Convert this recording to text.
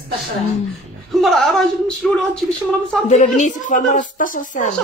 16 عام. مرأة راجل مشلول وغتجيبي شي مرا ما دابا بنيتك في عمرها 16 سنة.